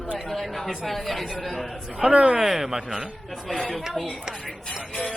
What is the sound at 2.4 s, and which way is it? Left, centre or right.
Speech, centre.